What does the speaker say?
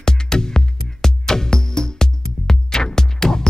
(no speech)